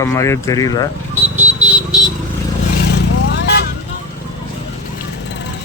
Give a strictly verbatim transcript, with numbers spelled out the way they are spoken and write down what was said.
மாதிரியே தெரியல.